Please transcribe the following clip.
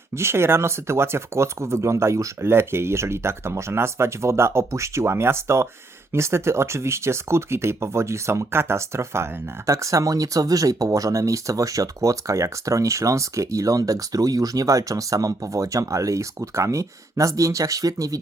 Dzisiaj rano sytuacja w Kłodzku wygląda już lepiej, jeżeli tak to można nazwać. Woda opuściła miasto. Niestety oczywiście skutki tej powodzi są katastrofalne. Tak samo nieco wyżej położone miejscowości od Kłodzka, jak Stronie Śląskie i Lądek Zdrój, już nie walczą z samą powodzią, ale jej skutkami. Na zdjęciach świetnie